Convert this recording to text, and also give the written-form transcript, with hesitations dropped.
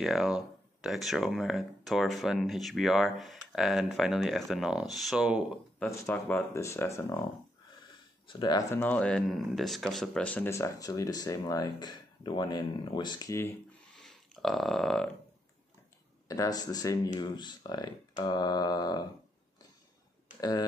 HCl, dextromethorphan HBr, and finally ethanol. So let's talk about this ethanol. So the ethanol in this cough suppressant is actually the same like the one in whiskey. It has the same use, like.